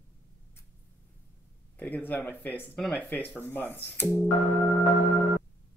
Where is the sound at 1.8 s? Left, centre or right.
Left.